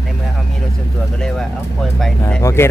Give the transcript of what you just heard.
ໃນເມື່ອເຮົາມີລົດສ່ວນຕົວກໍເລີຍວ່າ ເອົາ ຄ່ອຍໄປນີ້ແຫຼະ. ພໍແກ່